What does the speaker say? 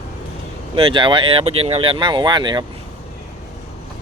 เนื่องจากว่าแอร์บ่เย็นครับเรียนมากเมื่อวานนี่ครับ